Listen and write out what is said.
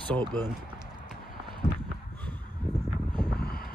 Saltburn.